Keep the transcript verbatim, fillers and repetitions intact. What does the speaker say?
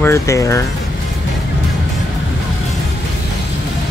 We're there.